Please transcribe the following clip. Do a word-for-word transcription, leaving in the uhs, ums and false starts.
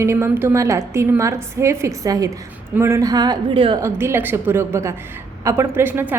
Minimum तुम्हाला तीन marks हे फिक्स आहेत, म्हणून हा व्हिडिओ अगदी लक्षपूर्वक बघा. आपण प्रश्न.